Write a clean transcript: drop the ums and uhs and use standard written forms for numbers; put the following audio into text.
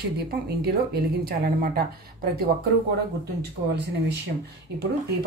దీపం ఇంటిలో వెలిగించాలన్నమాట. ప్రతి ఒక్కరూ కూడా గుర్తుంచుకోవాల్సిన విషయం. ఇప్పుడు దీప.